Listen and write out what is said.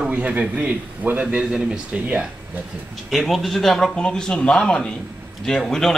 We have agreed, whether there is any mistake. Yeah, that's it. এর মধ্যে যদি আমরা কোনো কিছু না মানি যে we don't.